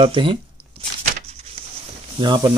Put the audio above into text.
आते हैं। यहाँ पर।